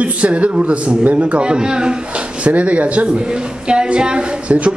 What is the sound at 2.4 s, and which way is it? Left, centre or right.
Speech, right.